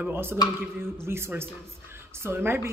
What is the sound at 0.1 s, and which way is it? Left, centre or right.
A woman's voice, right.